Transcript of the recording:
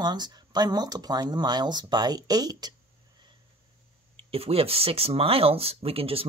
By multiplying the miles by 8. If we have 6 miles, we can just